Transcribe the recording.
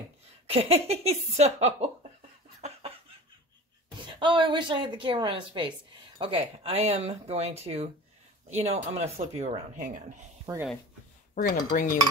Okay, so, oh, I wish I had the camera on his face. Okay, I am going to, you know, I'm going to flip you around. Hang on. We're going to bring you.